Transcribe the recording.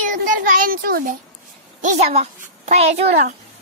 Under fai su de. Diciamo, fai su no.